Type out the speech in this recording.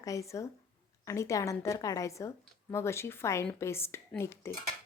टाकायचं आणि त्यानंतर काढायचं, मग अशी फाईन पेस्ट निघते.